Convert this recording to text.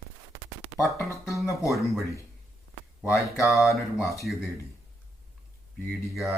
പട്ടണത്തിൽ നിന്ന് പോരും വഴി വായിക്കാനൊരു മാസിക തേടി പീടിക.